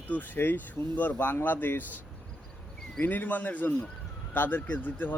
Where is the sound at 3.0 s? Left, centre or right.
Left.